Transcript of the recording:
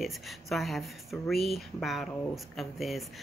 So I have 3 bottles of this.